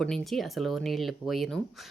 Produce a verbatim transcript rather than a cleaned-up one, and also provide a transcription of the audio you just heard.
నుంచి అసలు నీళ్ళు పోయను.